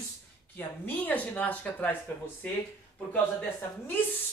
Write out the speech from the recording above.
Que a minha ginástica traz para você, por causa dessa mistura.